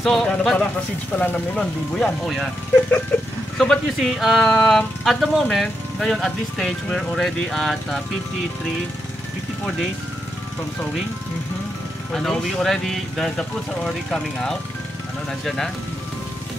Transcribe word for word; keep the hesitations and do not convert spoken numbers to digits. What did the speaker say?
Magkano So, but, pa lang sa seeds pa lang ng melon, libo yan. Oh yeah. So but you see, um, at the moment, ngayon at this stage, we're already at uh, fifty-three, fifty-four days from sowing. Mm-hmm. Ano, we already, the, the fruits are already coming out. Ano, nandyan na.